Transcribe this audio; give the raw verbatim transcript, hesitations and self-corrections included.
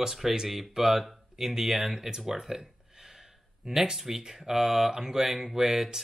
Was crazy, but in the end, it's worth it. Next week, uh, I'm going with